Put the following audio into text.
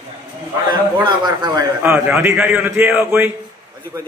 પોણા 12 થવા આવ્યા. હા, અધિકારીઓ નથી આવ્યા કોઈ? હજી કોઈ.